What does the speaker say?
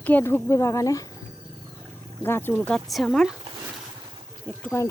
কে ঢুকবে বাগানে? গা চুলকাচ্ছে আমার, একটুখানি।